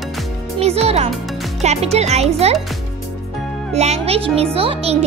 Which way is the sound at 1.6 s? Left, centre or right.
Centre.